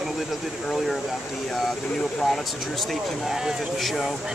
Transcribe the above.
A little bit earlier about the newer products that Drew Estate came out with at the show.